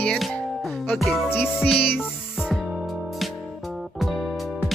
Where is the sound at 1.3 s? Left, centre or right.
Left.